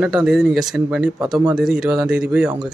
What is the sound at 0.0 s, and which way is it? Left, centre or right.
Speech, centre.